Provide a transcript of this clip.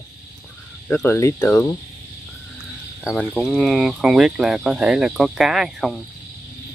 Rất là lý tưởng. Mình cũng không biết là có thể là có cá hay không.